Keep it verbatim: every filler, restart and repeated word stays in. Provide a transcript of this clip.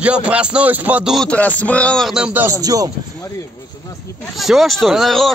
Я проснулась под утро с мраморным дождем. Все, что ли?